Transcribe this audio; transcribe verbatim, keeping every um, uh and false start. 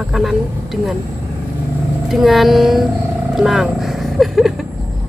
Makanan dengan dengan tenang.